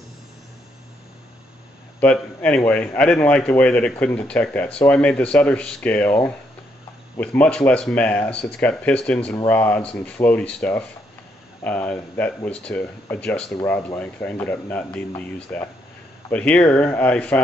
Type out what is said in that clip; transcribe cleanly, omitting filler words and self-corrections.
But anyway, I didn't like the way that it couldn't detect that. So I made this other scale with much less mass. It's got pistons and rods and floaty stuff. That was to adjust the rod length. I ended up not needing to use that. But here I found